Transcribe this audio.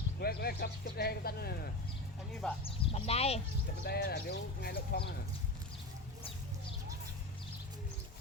เล็กครับ จับได้ให้กัปตันนั่นน่ะ อันนี้บะ บันได จับบันไดน่ะ เดี๋ยวไงลกท้องน่ะ